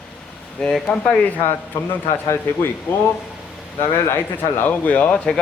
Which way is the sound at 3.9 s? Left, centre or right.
Left.